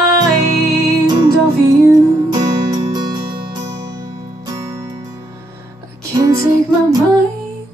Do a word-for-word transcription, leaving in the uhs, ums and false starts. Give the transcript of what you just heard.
Mind off you. I can't take my mind.